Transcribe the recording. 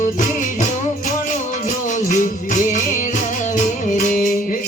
ત્રીજું કોનું જોશી ઘેરવે રે.